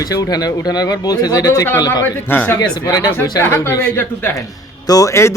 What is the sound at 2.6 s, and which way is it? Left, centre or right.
Speech, left.